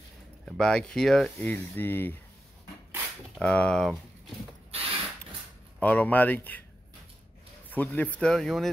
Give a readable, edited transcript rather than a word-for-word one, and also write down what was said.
Back here is the automatic foot lifter unit.